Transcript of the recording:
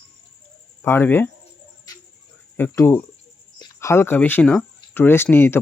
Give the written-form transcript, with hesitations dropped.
পারবে। একটু হালকা, বেশি না, একটু রেস্ট নিয়ে নিতে।